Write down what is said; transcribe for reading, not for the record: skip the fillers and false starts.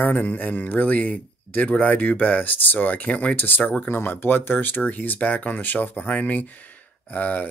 And really did what I do best. So I can't wait to start working on my Bloodthirster. He's back on the shelf behind me.